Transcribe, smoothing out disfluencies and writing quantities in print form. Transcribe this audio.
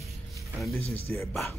And this is the eba.